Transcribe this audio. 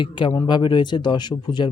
কেমনভাবে রয়েছে দশভুজার।